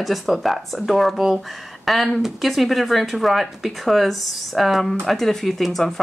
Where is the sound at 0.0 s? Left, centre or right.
Centre.